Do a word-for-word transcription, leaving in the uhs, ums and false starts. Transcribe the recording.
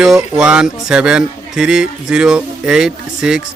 One seven three zero eight six.